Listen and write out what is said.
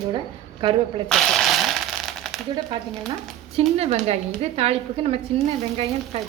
இதோட கருவேப்பிலை சேர்த்துக்கோங்க. இதோட பார்த்திங்கன்னா சின்ன வெங்காயம், இது தாளிப்புக்கு நம்ம சின்ன வெங்காயம்.